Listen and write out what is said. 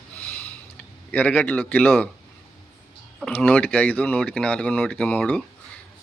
ఎర్రగడ్డలు కిలో 105, 104, 103.